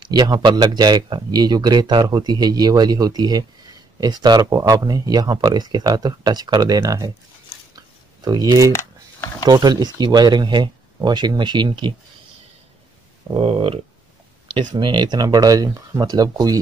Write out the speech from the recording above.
यहाँ पर लग जाएगा। ये जो ग्रे तार होती है ये वाली होती है, इस तार को आपने यहाँ पर इसके साथ टच कर देना है। तो ये टोटल इसकी वायरिंग है वॉशिंग मशीन की। और इसमें इतना बड़ा मतलब कोई।